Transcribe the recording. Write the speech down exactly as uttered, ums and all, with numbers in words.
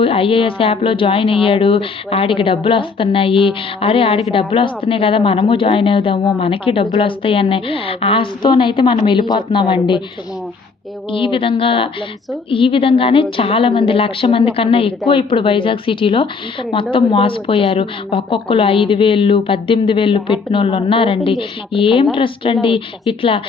IAS యాప్లో join అయ్యాడు, ఆడికి డబ్బులు వస్తున్నాయి, అరే ఆడికి డబ్బులు వస్తున్నాయి కదా మనము జాయిన్ అవుదాము, మనకి డబ్బులు వస్తాయి అనే ఆశతోనైతే మనం వెళ్ళిపోతున్నామండి. ఈ విధంగా ఈ విధంగానే చాలామంది లక్ష మంది కన్నా ఎక్కువ ఇప్పుడు వైజాగ్ సిటీలో మొత్తం మోసపోయారు. ఒక్కొక్కరు ఐదు వేలు పద్దెనిమిది వేలు పెట్టిన వాళ్ళు ఉన్నారండి. ఏం ట్రస్ట్ అండి ఇట్లా.